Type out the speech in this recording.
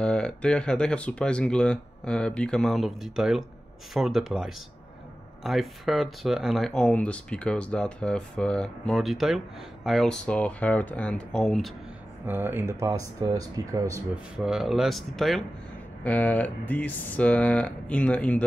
They have surprisingly big amount of detail for the price. I've heard and I own the speakers that have more detail. I also heard and owned in the past speakers with less detail. These in